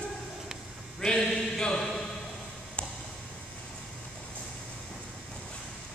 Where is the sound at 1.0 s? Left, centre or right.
Centre.